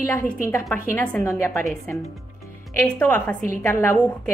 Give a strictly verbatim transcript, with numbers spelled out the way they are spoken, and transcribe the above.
Y las distintas páginas en donde aparecen. Esto va a facilitar la búsqueda.